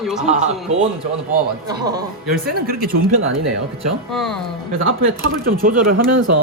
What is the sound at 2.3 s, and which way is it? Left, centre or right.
Speech, right.